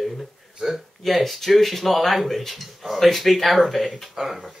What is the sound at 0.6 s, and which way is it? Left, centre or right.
Speech, right.